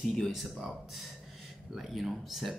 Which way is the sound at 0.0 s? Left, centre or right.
Centre.